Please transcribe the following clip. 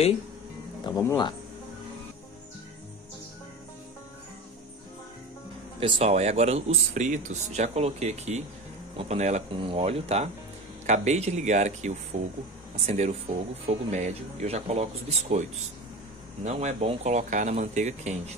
Então vamos lá. Pessoal, aí agora os fritos, já coloquei aqui uma panela com óleo, tá? Acabei de ligar aqui o fogo, acender o fogo, fogo médio, e eu já coloco os biscoitos. Não é bom colocar na manteiga quente.